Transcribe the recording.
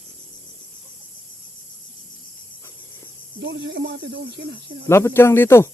Doon sila mo ate, doon sila. Lapit ka lang dito.